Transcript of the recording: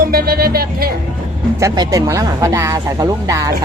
แบบแท้ ฉันไปเต้นหมอลำหาเขาด่าฉัน เขารุมด่าฉั